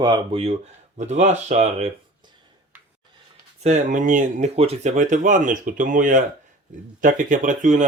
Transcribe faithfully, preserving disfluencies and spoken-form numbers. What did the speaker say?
Фарбою в два шари. Це мені не хочеться мити ванночку, тому я, так як я працюю на